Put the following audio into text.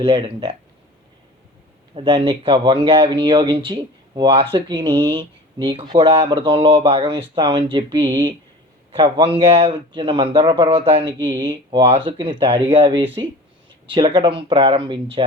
వదిలాడంట. దాన్ని కవ్వంగా వినియోగించి వాసుకిని నీకు కూడా అమృతంలో భాగం ఇస్తామని చెప్పి కవ్వంగా వచ్చిన మందర పర్వతానికి వాసుకిని తాడిగా వేసి చిలకడం ప్రారంభించారు.